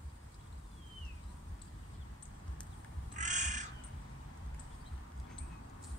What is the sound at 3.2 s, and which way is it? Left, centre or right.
Crow, right.